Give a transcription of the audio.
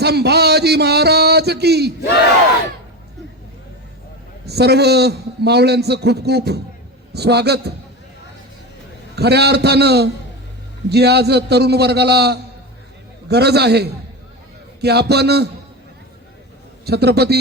संभाजी महाराज की. सर्व मावळ्यांचं खूप खूप स्वागत. खऱ्या अर्थानं जी आज तरुण वर्गाला गरज आहे की आपण छत्रपती.